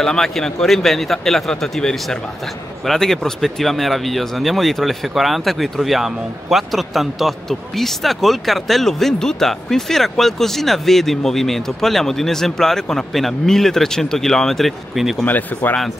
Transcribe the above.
La macchina è ancora in vendita e la trattativa è riservata. Guardate che prospettiva meravigliosa. Andiamo dietro l'F40, qui troviamo un 488 pista col cartello venduta. Qui in fiera qualcosina vedo in movimento. Parliamo di un esemplare con appena 1300 km, quindi come l'F40.